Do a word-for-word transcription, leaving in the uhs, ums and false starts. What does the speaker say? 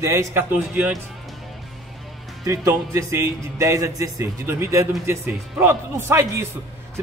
dez, quatorze diante. Triton dezesseis, de dez a dezesseis, de dois mil e dez a dois mil e dezesseis. Pronto, não sai disso.